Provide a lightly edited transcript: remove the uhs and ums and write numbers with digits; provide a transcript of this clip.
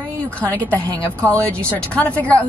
You kind of get the hang of college, you start to kind of figure out